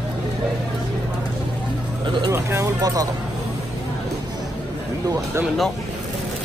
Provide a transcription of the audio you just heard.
هادو أنواع كامل البطاطا، منو وحده منا.